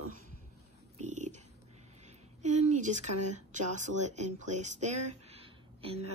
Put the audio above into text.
Bead. And you just kind of jostle it in place there, and